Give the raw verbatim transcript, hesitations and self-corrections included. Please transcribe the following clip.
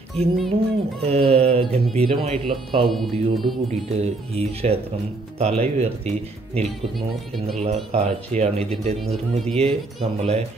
ഇന്നും ഗംഭീരമായിട്ടുള്ള പ്രൗഢിയോട് കൂടിയിട്ട് ഈ ക്ഷേത്രം തലയുയർത്തി നിൽക്കുന്നു എന്നുള്ള കാഴ്ചയാണ് ഇതിന്റെ നിർമ്മിതിയെ നമ്മളെ.